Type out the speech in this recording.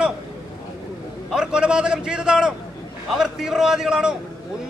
അവർ കൊലപാതകം ചെയ്തതാണോ? അവർ തീവ്രവാദികളാണോ?